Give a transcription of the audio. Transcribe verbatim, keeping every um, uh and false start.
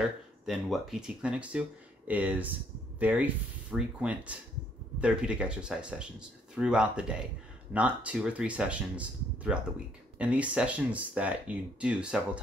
Than what P T clinics do is very frequent therapeutic exercise sessions throughout the day, not two or three sessions throughout the week. And these sessions that you do several times